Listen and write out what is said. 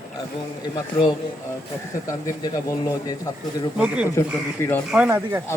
এবং এইমাত্র প্রফেসর তানজিম যেটা বললো যে ছাত্রদের উপর যে প্রচন্ড নিপীড়ন, হয় না।